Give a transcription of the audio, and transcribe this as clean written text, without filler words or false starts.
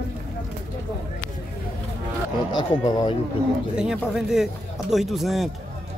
A compra vai o preço? Tem para vender a 2.200.